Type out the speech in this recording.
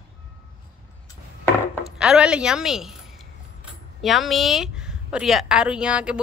आरू वाले yummy yummy. और ये आरू यहाँ के।